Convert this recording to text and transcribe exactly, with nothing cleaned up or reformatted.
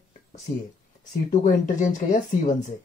C A, C two को interchange किया सी one से।